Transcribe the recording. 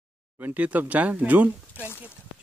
20th of June? 20th.